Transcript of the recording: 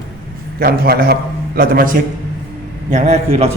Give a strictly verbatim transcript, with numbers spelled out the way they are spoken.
การถอดนะครับ เราจะมาเช็ค อย่างแรกคือเรา